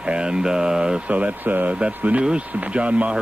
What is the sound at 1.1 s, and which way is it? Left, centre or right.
Speech, right.